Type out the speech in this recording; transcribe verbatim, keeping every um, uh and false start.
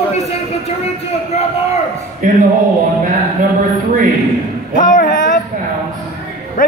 In the hole on mat number three. Power half. Pounds.